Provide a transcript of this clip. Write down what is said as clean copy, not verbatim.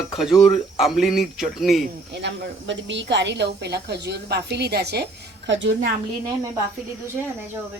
ખજૂર આમલીની ચટણી. એના બધી બી કાઢી લઉં. પહેલાં ખજૂર બાફી લીધા છે. ખજૂરને આંબલીને મેં બાફી લીધું છે અને જો હવે.